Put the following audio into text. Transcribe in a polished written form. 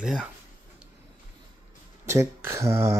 இல்லையா? செக்.